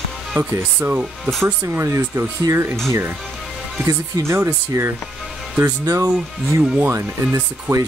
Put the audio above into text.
Okay, so the first thing we're going to do is go here and here, because if you notice here, there's no u1 in this equation.